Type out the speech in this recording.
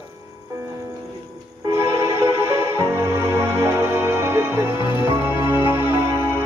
(no speech)